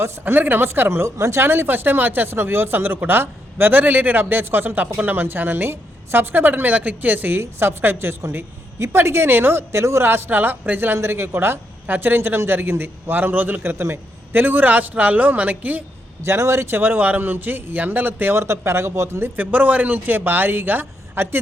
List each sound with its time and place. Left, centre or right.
0.0 s speech: right
1.5 s speech: right
10.9 s a woman's voice: right
16.2 s speech: right
18.3 s speech: right
19.4 s speech: right